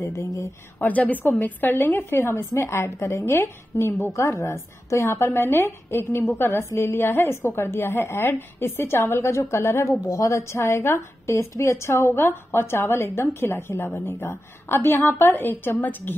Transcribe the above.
दे देंगे और जब इसको मिक्स कर लेंगे फिर हम इसमें ऐड करेंगे नींबू का रस। तो यहाँ पर मैंने एक नींबू का रस ले लिया है, इसको कर दिया है ऐड। इससे चावल का जो कलर है वो बहुत अच्छा आएगा, टेस्ट भी अच्छा होगा और चावल एकदम खिला खिला बनेगा। अब यहाँ पर 1 चम्मच घी।